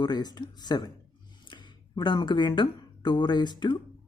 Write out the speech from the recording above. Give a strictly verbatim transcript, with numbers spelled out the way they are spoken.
Raise to seven. ഇവിടെ നമുക്ക് വീണ്ടും to raise to.